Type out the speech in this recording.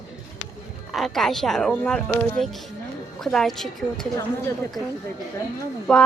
Arkadaşlar, onlar ördek. Bu kadar çekiyor telefon, bakın.